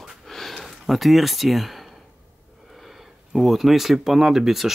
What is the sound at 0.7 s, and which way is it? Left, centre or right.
Speech, centre.